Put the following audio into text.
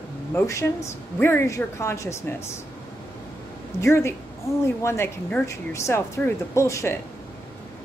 Emotions? Where is your consciousness? You're the only one that can nurture yourself through the bullshit.